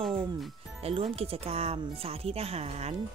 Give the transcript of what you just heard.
ม และร่วมกิจกรรมสาธิตอาหาร